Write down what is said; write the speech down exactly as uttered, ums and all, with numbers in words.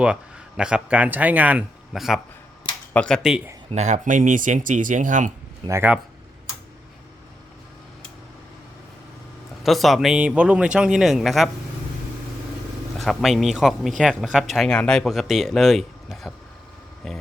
นะครับการใช้งานนะครับ ปกตินะครับไม่มีเสียงจีเสียงฮัมนะครับ ทดสอบใน volume ในช่องที่หนึ่งนะครับ นะครับไม่มีคอกมีแคกนะครับใช้งานได้ปกติเลยนะครับ